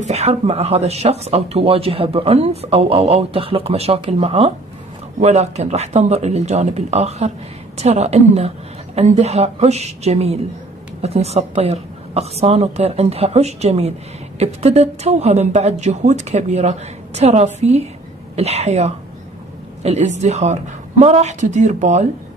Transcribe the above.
في حرب مع هذا الشخص أو تواجهه بعنف أو تخلق مشاكل معاه، ولكن راح تنظر إلى الجانب الآخر، ترى أن عندها عش جميل. لا تنسى الطير، أغصان وطير، عندها عش جميل ابتدت توها من بعد جهود كبيرة ترى فيه الحياة، الازدهار. ما راح تدير بال.